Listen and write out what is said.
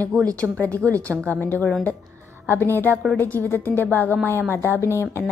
അനുകൂലിച്ചും പ്രതികൂലിച്ചും കമന്റുകളുണ്ട്. അഭിനേതാക്കളുടെ ജീവിതത്തിന്റെ ഭാഗമായ മതാഭിനയം എന്ന